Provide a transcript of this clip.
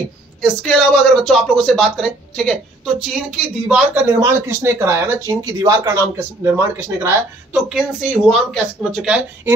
इसके अलावा अगर बच्चों आप लोगों से बात करें, ठीक है, तो चीन की दीवार का निर्माण किसने कराया ना, चीन की दीवार का नाम निर्माण किसने कराया, तो किन सी हुआंग कह सकते बच्चों क्या है।